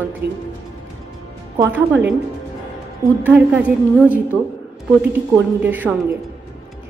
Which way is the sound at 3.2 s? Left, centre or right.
Centre.